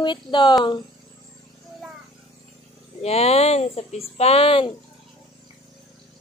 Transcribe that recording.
Wit dong. Yan, sa pispan.